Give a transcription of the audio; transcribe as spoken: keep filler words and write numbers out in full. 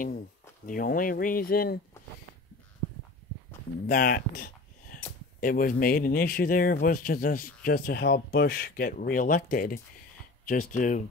The only reason that it was made an issue there was just, just to help Bush get reelected, just to